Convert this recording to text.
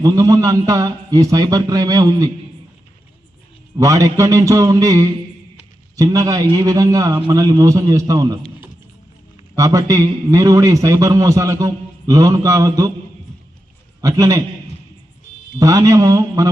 ముందు ముందు అంతా ఈ సైబర్ క్రైమే ఉంది. వాడెక్కడి నుంచో ఉండి చిన్నగా ఈ విధంగా మనల్ని మోసం చేస్తూ ఉన్నారు. కాబట్టి మీరు కూడా ఈ సైబర్ మోసాలకు లోను కావద్దు. అట్లనే ధాన్యము మన.